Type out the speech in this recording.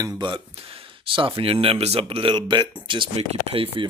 But soften your numbers up a little bit. Just make you pay for your